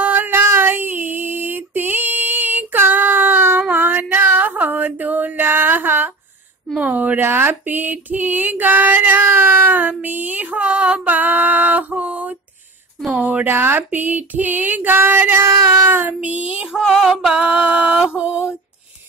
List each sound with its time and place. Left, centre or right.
0.0 s female singing: right
6.8 s speech: right
15.6 s child singing: right
15.9 s speech: right
16.7 s music: centre